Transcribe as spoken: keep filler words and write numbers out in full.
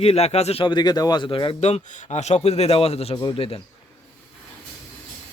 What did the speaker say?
কি লেখা আছে সব দিকে দেওয়া আছে দর্শক, একদম সব কিছু দিয়ে দেওয়া আছে দর্শক, দিয়ে দেন।